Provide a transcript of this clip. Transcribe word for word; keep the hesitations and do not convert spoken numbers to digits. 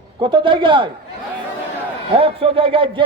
কত জায়গায়? একশো জায়গায়।